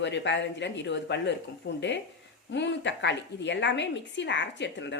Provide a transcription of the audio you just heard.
ஒரு 15லேருந்து 20 பல்லு இருக்கும் பூண்டு, 3 தக்காளி. இது எல்லாமே மிக்சியில் அரைச்சி எடுத்துட்டு.